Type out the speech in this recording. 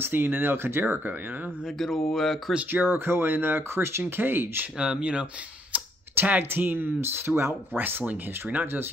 Steen and El Jericho, you know, good old Chris Jericho and Christian Cage, you know, tag teams throughout wrestling history, not just,